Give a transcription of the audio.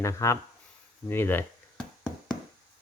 นะครับ นี่เลย